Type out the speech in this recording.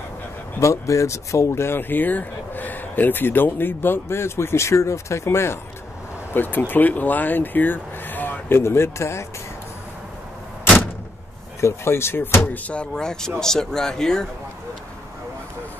Bunk beds that fold down here. And if you don't need bunk beds, we can sure enough take them out. But completely lined here in the Midtac. Got a place here for your saddle racks that will sit right here.